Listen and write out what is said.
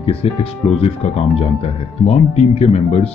से एक्सप्लोजिव का काम जानता है। तमाम टीम के मेंबर्स।